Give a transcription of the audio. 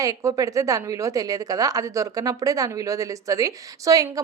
ఎక్కువ పెడితే దాని విలువ తెలియదు కదా! అది దొరకనప్పుడే దాని విలువ తెలుస్తది. సో, ఇంకా.